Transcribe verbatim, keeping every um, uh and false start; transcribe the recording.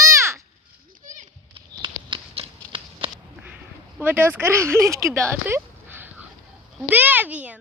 Вот я скоро будуть кидати. Де він?